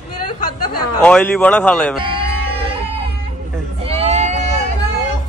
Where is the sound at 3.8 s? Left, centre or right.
Centre.